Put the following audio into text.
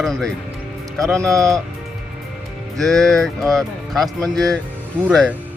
राहील, कारण जे खास म्हणजे तूर आहे.